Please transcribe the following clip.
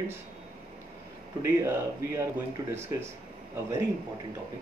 Today we are going to discuss a very important topic.